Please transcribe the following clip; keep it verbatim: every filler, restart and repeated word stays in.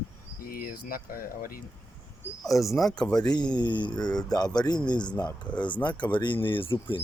І знак аварійний. Е, Знак аварійний, е, да, аварійний знак, е, знак аварійної зупинки.